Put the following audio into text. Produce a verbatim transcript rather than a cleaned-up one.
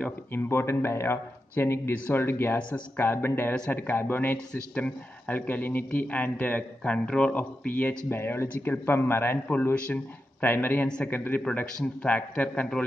Of important biogenic dissolved gases, carbon dioxide, carbonate system, alkalinity and uh, control of P H, biological pump, marine pollution, primary and secondary production, factor control.